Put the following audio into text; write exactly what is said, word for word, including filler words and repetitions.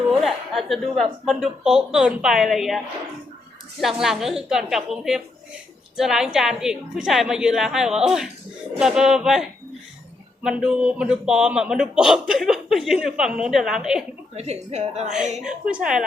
รู้แหละ อาจจะดูแบบมันดูโป๊ะเกินไปอะไรเงี้ย หลังๆก็คือก่อนกลับกรุงเทพ จะล้างจานอีกผู้ชายมายืนล้างให้บอกว่าโอ๊ยไปไปไปไป มันดูมันดูปลอมอ่ะมันดูปลอมไปไปไปยืนอยู่ฝั่งนู้นเดี๋ยวล้างเอง หมายถึงเธอจะล้างเอง ผู้ชาย